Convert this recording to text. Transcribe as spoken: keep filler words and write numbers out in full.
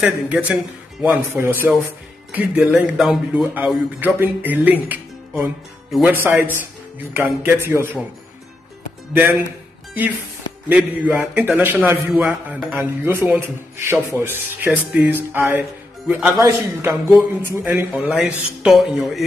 In getting one for yourself, click the link down below. I will be dropping a link on a website you can get yours from. Then if maybe you are an international viewer and, and you also want to shop for chest stays, I will advise you, you can go into any online store in your area.